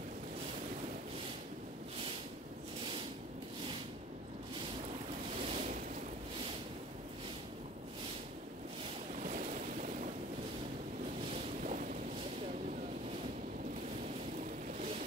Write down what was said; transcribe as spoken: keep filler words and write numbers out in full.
(no speech)